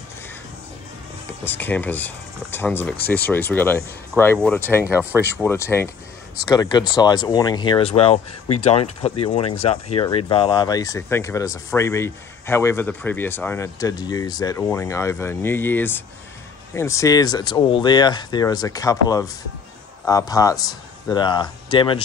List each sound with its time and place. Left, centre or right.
1.4 s speech: centre
4.8 s speech: centre
5.4 s speech: centre